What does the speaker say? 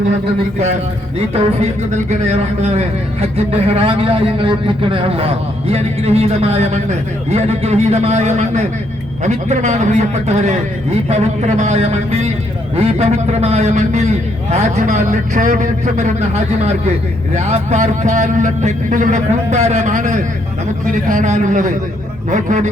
വന്ന് നിൽക്കാൻ നീ തൗഫീഖ് നൽകണേ റഹ്മാനെ. ഹജ്ജിന്റെ ഇഹ്റാമിലായി ഞങ്ങളെ എത്തിക്കണേ അല്ലാഹ്. ഈ അനുഗ്രഹീതമായ മണ്ണ്, ഈ അനുഗ്രഹീതമായ മണ്ണ് പവിത്രമാണ് പ്രിയപ്പെട്ടവരെ. ഈ പവിത്രമായ മണ്ണിൽ ഹാജിമാർ, ലക്ഷോപലക്ഷം വരുന്ന ഹാജിമാർക്ക് രാപ്പാർക്കാനുള്ള ടെന്റുകളുടെ കൂമ്പാരമാണ് നമുക്കിനി കാണാനുള്ളത്. നോക്കൂ.